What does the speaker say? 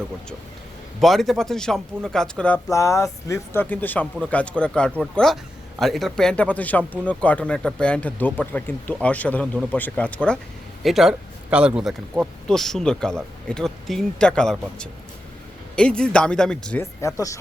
করছো। বডিতে পাচ্ছেন সম্পূর্ণ কাজ করা, প্লাস স্লিভসটাও কিন্তু সম্পূর্ণ কাজ করা, কাটওয়ার্ক করা। আর এটার প্যান্টটা পাচ্ছেন সম্পূর্ণ কটনের একটা প্যান্ট, দোপাট্টা কিন্তু অসাধারণ, দোনো পাশে কাজ করা। এটার কালারগুলো দেখেন কত সুন্দর কালার, এটারও তিনটা কালার পাচ্ছেন। এই যে দামি দামি ড্রেস এত।